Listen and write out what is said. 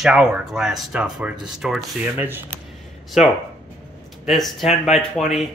Shower glass stuff where it distorts the image. So this 10 by 20.